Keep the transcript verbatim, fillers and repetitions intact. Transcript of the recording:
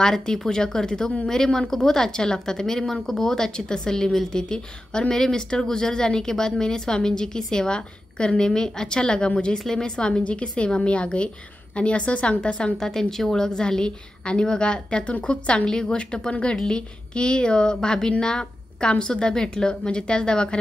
आरती पूजा करती तो मेरे मन को बहुत अच्छा लगता था, मेरे मन को बहुत अच्छी तसल्ली मिलती थी। और मेरे मिस्टर गुजर जाने के बाद मैंने स्वामी जी की सेवा करने में अच्छा लगा मुझे, इसलिए मैं स्वामी जी की सेवा में आ गई। आणि असं सांगता सांगता त्यांची ओळख झाली आणि बघा, त्यातून खूप चांगली गोष्ट पण घडली की भाभींना कामसुद्धा भेटलं, म्हणजे त्याच दवाखान्यात.